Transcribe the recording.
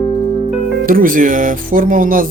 Друзі, форма у нас.